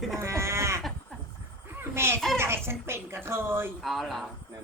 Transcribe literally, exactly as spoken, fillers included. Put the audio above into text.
มา แม่ฉันจะให้ฉันเป็นกระเทย อ๋อเหรอ